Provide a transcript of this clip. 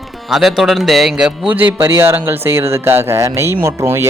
அதை தொடர்ந்து இங்கே பூஜை பரிகாரங்கள் செய்கிறதுக்காக நெய் மற்றும்